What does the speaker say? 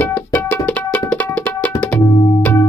(no speech)